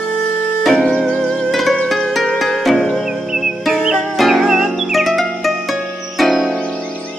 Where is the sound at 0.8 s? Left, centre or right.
Centre.